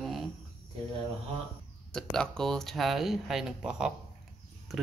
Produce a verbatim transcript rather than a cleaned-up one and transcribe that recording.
ទឹកដោះគោឆៅហើយនិងប្រហុក។